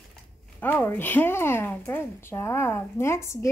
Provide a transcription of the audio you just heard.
Oh, yeah. Good job. Next, give.